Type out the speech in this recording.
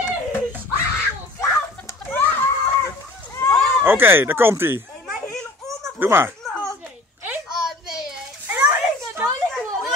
Oké, daar komt hij. Doe maar.